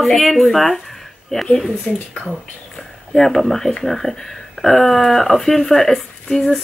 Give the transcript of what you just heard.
Auf jeden Fall. Ja. Hinten sind die Codes. Ja, aber mache ich nachher. Auf jeden Fall ist dieses